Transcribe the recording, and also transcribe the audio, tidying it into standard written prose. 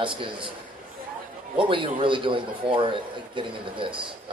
Ask is, what were you really doing before getting into this?